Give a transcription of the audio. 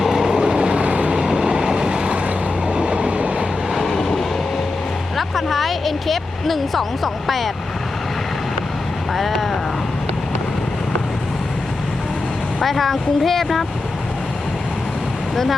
รับคันท้าย NKF 1228 ไปแล้ว ไปทางกรุงเทพนะครับ เดินทาง